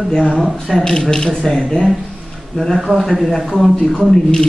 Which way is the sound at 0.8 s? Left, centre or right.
Centre.